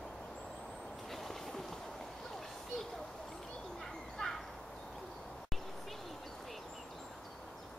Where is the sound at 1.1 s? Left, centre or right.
Centre.